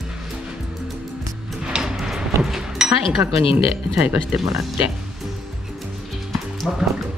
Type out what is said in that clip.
はい、確認で最後してもらって。